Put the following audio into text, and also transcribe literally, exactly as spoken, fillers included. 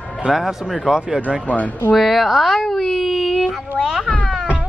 Can I have some of your coffee? I drank mine. Where are we? At warehouse.